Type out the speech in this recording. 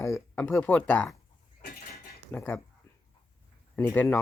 อำเภอโพธิ์ตาก นะครับ อันนี้เป็นหนอง